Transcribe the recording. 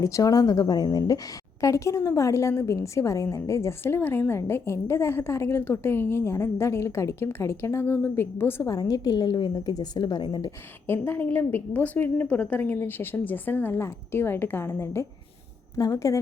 കടിച്ചോളാം എന്നൊക്കെ പറയുന്നുണ്ട്. കടിക്കാനൊന്നും പാടില്ല എന്ന് ബിൻസി പറയുന്നുണ്ട്. ജസൽ പറയുന്നുണ്ട്, എന്റെ ദേഹത്ത് ആരെങ്കിലും തൊട്ട് കഴിഞ്ഞാൽ ഞാൻ എന്താണെങ്കിലും കടിക്കും, കടിക്കണ്ടെന്നൊന്നും ബിഗ് ബോസ് പറഞ്ഞിട്ടില്ലല്ലോ എന്നൊക്കെ ജസൽ പറയുന്നുണ്ട്. എന്താണെങ്കിലും ബിഗ് ബോസ് വീടിന് പുറത്തിറങ്ങിയതിന് ശേഷം ജസൽ നല്ല ആക്റ്റീവായിട്ട് കാണുന്നുണ്ട്. നമുക്കെന്താ.